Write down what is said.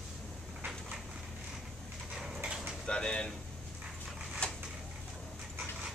Put that in.